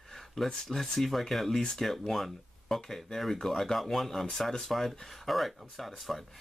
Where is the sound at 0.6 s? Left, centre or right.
Centre.